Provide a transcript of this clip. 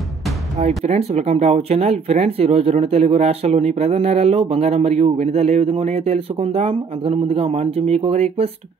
Hi friends, welcome to our channel. Friends, ఈరోజు రెండు తెలుగు రాష్ట్రాల్లోని ప్రధాన నగరాల్లో బంగారం మరియు వెండి ధరలు ఏ విధంగా ఉన్నాయో తెలుసుకుందాం. అందుకని ముందుగా మా నుంచి మీకు ఒక రిక్వెస్ట్.